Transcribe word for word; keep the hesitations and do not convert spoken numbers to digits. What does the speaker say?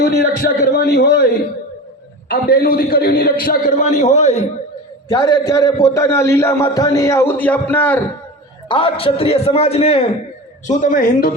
ની રક્ષા કરવાની હોય, આ બેનું દીકરીઓની રક્ષા કરવાની હોય, ત્યારે ત્યારે પોતાના લીલા માથાની આહુતિ આપનાર આ ક્ષત્રિય સમાજને શું તમે હિન્દુ?